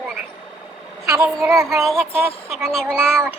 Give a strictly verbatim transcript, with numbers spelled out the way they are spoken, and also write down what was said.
না। হারিসগুলো হয়ে গেছে, এখন এগুলা।